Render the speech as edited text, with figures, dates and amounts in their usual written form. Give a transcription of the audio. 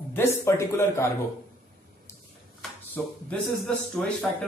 This particular cargo. So this is the stowage factor.